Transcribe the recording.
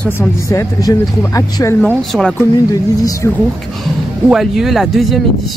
77. Je me trouve actuellement sur la commune de Lilly-sur-Ourcq où a lieu la deuxième édition.